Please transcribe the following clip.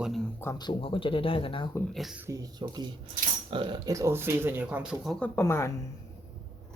หนึ่งความสูงเขาก็จะได้กันนะหุ่น SC SOP SOC ส่วนใหญ่ความสูงเขาก็ประมาณ